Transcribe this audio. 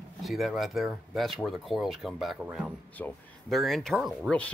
See that right there? That's where the coils come back around. So they're internal, real.